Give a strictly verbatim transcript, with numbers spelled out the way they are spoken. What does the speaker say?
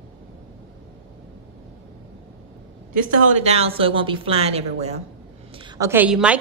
Just to hold it down so it won't be flying everywhere. Okay, you might